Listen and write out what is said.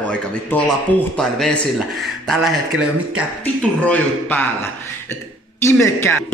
Poika, vittu ollaan puhtailla vesillä. Tällä hetkellä ei ole mitkään vitun rojut päällä. Et imekää.